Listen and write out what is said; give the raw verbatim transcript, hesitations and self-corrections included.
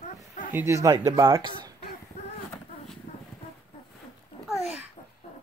You just like the box.